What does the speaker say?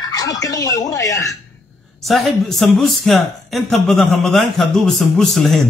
Xabadka dhan way hurayaa. Saaxiib, sambuuska inta badan Ramadaanka hadduuba sambuus lahayn.